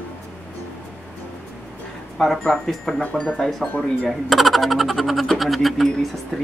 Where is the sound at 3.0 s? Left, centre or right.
Left.